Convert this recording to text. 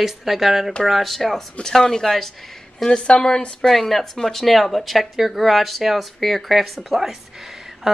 That I got at a garage sale. So I'm telling you guys, in the summer and spring, not so much now, but check your garage sales for your craft supplies.